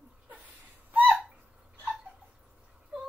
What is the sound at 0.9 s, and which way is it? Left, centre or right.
Hiccup, right.